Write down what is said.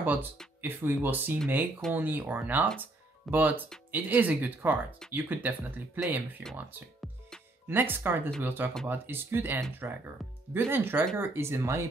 About if we will see Megacolony or not, but it is a good card. You could definitely play him if you want to. Next card that we'll talk about is Good End Dragger. Good End Dragger is, in my